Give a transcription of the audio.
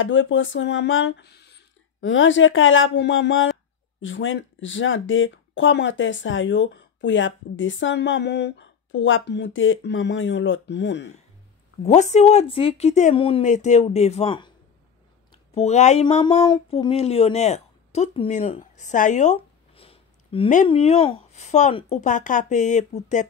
Dwe pran swen manman l, ranje kay la pou manman l, jwenn jan de kòmantè sa yo pou y ap desann manman w, pou w ap moute manman yon lòt moun. Gwo Siwo di kite moun mete w devan. Pou rayi manman w pou milyonè, tout mil sa yo, menm yon fòn ou pa ka peye pou tèt.